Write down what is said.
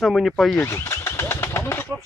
Мы не поедем. А мы тут вообще.